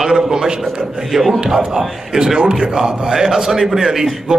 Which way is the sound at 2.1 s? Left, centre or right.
Right.